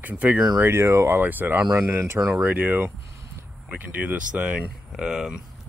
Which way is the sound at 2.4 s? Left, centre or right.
Right.